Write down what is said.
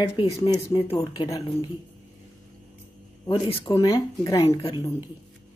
Piece मैं इसमें तोड़ के डालूंगी और इसको मैं ग्राइंड कर लूँगी।